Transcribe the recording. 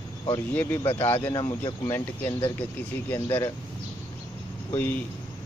और ये भी बता देना मुझे कमेंट के अंदर कि किसी के अंदर कोई।